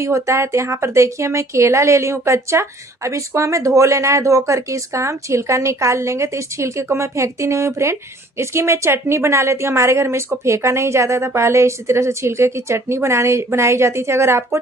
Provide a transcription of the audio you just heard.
होता है। तो यहाँ पर देखिए मैं केला ले ली हूँ कच्चा। अब इसको हमें धो लेना है, धो करके इसका हम छिलका निकाल लेंगे। तो इस छिलके को मैं फेंकती नहीं हूँ फ्रेंड, इसकी मैं चटनी बना लेती हूँ। हमारे घर में इसको फेंका नहीं जाता था पहले, इसी तरह से छिलके की चटनी बनाई जाती थी। अगर आपको